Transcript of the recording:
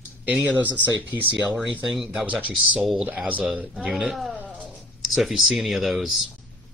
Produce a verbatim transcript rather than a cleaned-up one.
Any of those that say P C L or anything, that was actually sold as a unit. Oh. So if you see any of those,